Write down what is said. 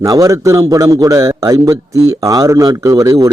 நவரத்தினம் படம் கூட 56 நாட்கள் வரை ஓடி.